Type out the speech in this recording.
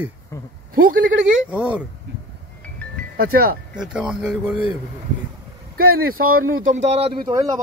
फूक निकल गई। और अच्छा। ये तो मंदिर को नहीं। कहीं नहीं, सार नू दमदार आदमी तो है।